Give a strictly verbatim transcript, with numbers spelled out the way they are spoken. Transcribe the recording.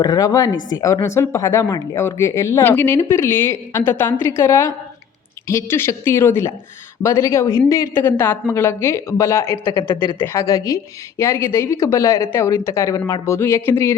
ರವಾನಿಸಿ ಅವ್ರನ್ನ ಸ್ವಲ್ಪ ಹದ ಮಾಡಲಿ ಅವ್ರಿಗೆ ಎಲ್ಲ. ನಿಮಗೆ ನೆನಪಿರಲಿ ಅಂತ ತಾಂತ್ರಿಕರ ಹೆಚ್ಚು ಶಕ್ತಿ ಇರೋದಿಲ್ಲ, ಬದಲಿಗೆ ಅವು ಹಿಂದೆ ಇರ್ತಕ್ಕಂಥ ಆತ್ಮಗಳಿಗೆ ಬಲ ಇರ್ತಕ್ಕಂಥದ್ದಿರುತ್ತೆ. ಹಾಗಾಗಿ ಯಾರಿಗೆ ದೈವಿಕ ಬಲ ಇರುತ್ತೆ ಅವರು ಇಂಥ ಕಾರ್ಯವನ್ನು ಮಾಡ್ಬೋದು. ಯಾಕೆಂದರೆ ಈ.